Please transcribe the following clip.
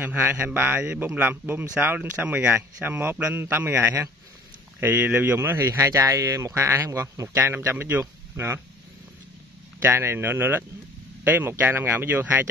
22, 23 với 45, 46 đến 60 ngày, 61 đến 80 ngày ha. Thì liều dùng nó thì hai chai 1 2 không con, một chai 500 mét vuông nữa. Chai này nửa nửa lít. Ê, một chai 5.000 mét vuông, hai.